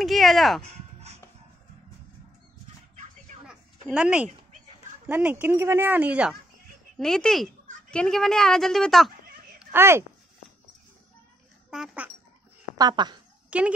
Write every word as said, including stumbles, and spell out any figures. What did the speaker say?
की है जा नन्ही नन्ही किन की बने आनी जा नीति किन की बने आना जल्दी बताओ। अय पापा पापा किन।